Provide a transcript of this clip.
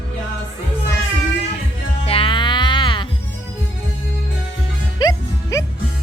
จ้า